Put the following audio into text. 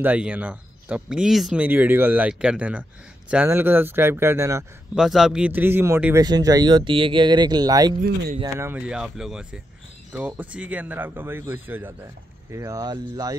आई है ना, तो प्लीज़ मेरी वीडियो को लाइक कर देना, चैनल को सब्सक्राइब कर देना। बस आपकी इतनी सी मोटिवेशन चाहिए होती है कि अगर एक लाइक भी मिल जाए ना मुझे आप लोगों से, तो उसी के अंदर आपका भाई खुश हो जाता है यार। लाइक।